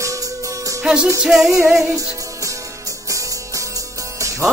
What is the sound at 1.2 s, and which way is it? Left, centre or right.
Music, centre.